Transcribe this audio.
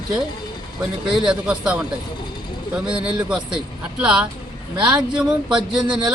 కొన్ని పేర్లు ఎదుకొస్తూ ఉంటాయి, 9 నెలలకు వస్తాయి. అట్లా మ్యాక్సిమం 18 నెలల.